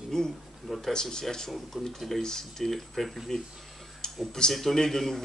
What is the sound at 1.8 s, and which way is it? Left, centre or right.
Speech, centre.